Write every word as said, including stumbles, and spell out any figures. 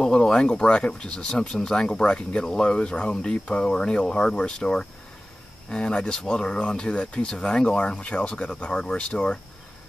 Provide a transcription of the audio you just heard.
Little angle bracket, which is a Simpson's angle bracket you can get at Lowe's or Home Depot or any old hardware store. And I just welded it onto that piece of angle iron, which I also got at the hardware store.